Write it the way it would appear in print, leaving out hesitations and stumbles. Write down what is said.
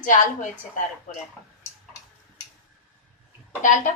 জাল হয়েছে তার উপরে। ডালটা।